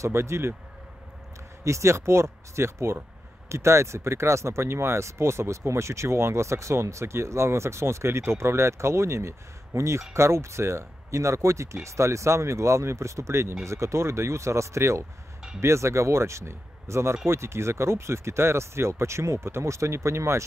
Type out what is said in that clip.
Освободили. И с тех пор китайцы, прекрасно понимая способы, с помощью чего англосаксонская элита управляет колониями, у них коррупция и наркотики стали самыми главными преступлениями, за которые даются расстрел безоговорочный. За наркотики и за коррупцию в Китае расстрел. Почему? Потому что они понимают,